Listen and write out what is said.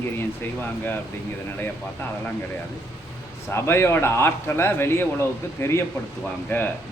கைங்கரியம் செய்வாங்க அப்படிங்கிற நிலையை பார்த்தா அதெல்லாம் கிடையாது. சபையோட ஆற்றலை வெளியே உலகுக்கு தெரியப்படுத்துவாங்க.